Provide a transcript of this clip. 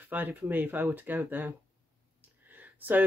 Provided for me if I were to go there. So